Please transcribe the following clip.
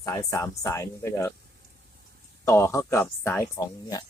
สาย 3 สายนี้ก็จะ ต่อเข้ากับสายของเนี่ย